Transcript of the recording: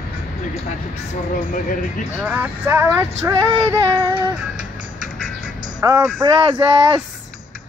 اللي قطعت لك الصورة وما غرقتش. That's our trader. Our brothers.